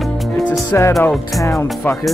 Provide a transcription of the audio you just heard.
It's a sad old town, fuckers.